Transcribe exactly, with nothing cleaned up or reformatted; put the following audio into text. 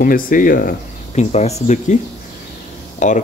Comecei a pintar essa daqui. A hora